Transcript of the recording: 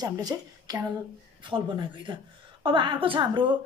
हामीले चाहिँ क्यानल फल बनाएको है त। अब अर्को छ हाम्रो।